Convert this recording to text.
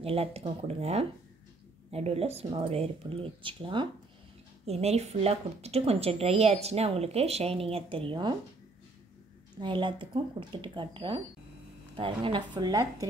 எல்லாத்துக்கும் கொடுங்க. நடுவில் சும்மா ஒரு புள்ளி வச்சுக்கலாம். இதுமாரி ஃபுல்லாக கொடுத்துட்டு கொஞ்சம் ட்ரை ஆச்சுன்னா உங்களுக்கு ஷைனிங்காக தெரியும். நான் எல்லாத்துக்கும் கொடுத்துட்டு காட்டுறேன் பாருங்கள். நான் ஃபுல்லாக.